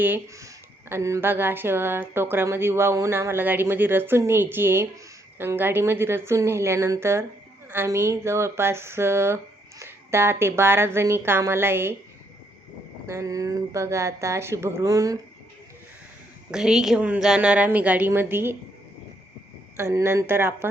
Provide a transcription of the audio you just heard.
आणि बघा, अशा टोकरामध्ये वाहून आम्हाला गाडीमध्ये रचून न्यायची आहे. आणि गाडीमध्ये रचून नेल्यानंतर आम्ही जवळपास 10 ते 12 जणी कामाला आहे. आणि बघा, आता अशी भरून घरी घेऊन जाणार आम्ही गाडीमध्ये. आणि नंतर आपण.